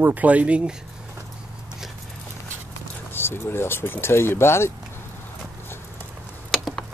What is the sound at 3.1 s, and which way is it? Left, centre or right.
Speech, left.